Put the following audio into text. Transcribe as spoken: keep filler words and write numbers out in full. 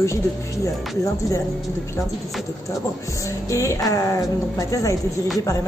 Depuis lundi dernier, depuis lundi dix-sept octobre. Et euh, donc ma thèse a été dirigée par